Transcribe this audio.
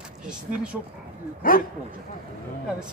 Hisleri çok kuvvetli olacak. Yani.